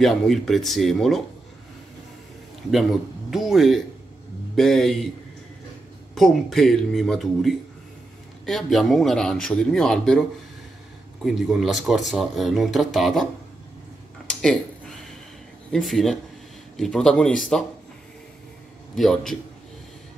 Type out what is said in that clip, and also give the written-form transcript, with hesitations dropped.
Abbiamo il prezzemolo, abbiamo due bei pompelmi maturi e abbiamo un arancio del mio albero, quindi con la scorza non trattata, e infine il protagonista di oggi,